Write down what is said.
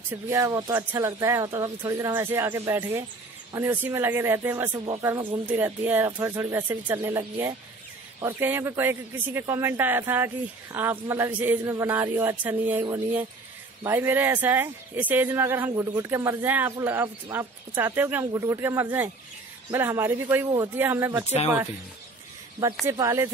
छिप गया, वो तो अच्छा लगता है। तो अभी थोड़ी देर हम ऐसे आके बैठ गए और उसी में लगे रहते हैं, बस वॉकर में घूमती रहती है। अब थोड़ी थोड़ी वैसे भी चलने लगी है। और कहीं पे कोई किसी के कमेंट आया था कि आप मतलब इस एज में बना रही हो, अच्छा नहीं है, वो नहीं है। भाई मेरे ऐसा है, इस एज में अगर हम घुट घुट के मर जाएं, आप चाहते हो कि हम घुट घुट के मर जाएं? मतलब हमारी भी कोई वो होती है, हमने बच्चे पाले थे।